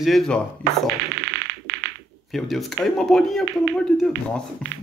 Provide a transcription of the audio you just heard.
Vezes, ó, e solta. Meu Deus, caiu uma bolinha, pelo amor de Deus. Nossa.